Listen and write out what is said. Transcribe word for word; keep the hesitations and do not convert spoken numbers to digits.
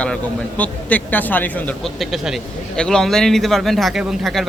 Colour combine, প্রত্যেকটা শাড়ি সুন্দর, প্রত্যেকটা শাড়ি। এগুলো অনলাইনে নিতে পারবেন ঢাকা এবং ঢাকার।